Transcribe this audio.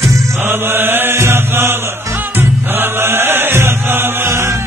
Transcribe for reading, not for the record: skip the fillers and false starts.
خالة يا خالة، خالة يا خالة.